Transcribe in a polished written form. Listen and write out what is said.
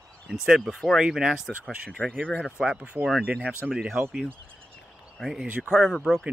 Instead, before I even ask those questions, right? Have you ever had a flat before and didn't have somebody to help you? Right? Has your car ever broken